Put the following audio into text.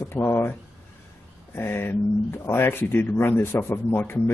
Supply, and I actually did run this off of my